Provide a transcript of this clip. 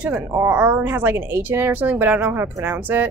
With an R and has like an H in it or something, but I don't know how to pronounce it.